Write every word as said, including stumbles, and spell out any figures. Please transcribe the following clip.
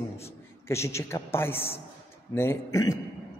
Irmãos, que a gente é capaz, né?